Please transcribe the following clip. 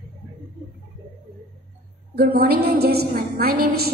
Good morning and gentlemen. My name is.